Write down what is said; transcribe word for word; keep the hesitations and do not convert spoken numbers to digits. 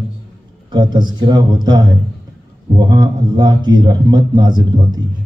का तज़किरा होता है, वहाँ अल्लाह की रहमत नाजिल होती है।